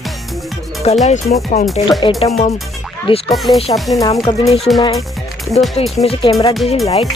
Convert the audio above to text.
Colour smoke fountain, atom bomb, disco flash, आपने नाम कभी नहीं सुना है। तो दोस्तों इसमें से कैमरा जैसी लाइट।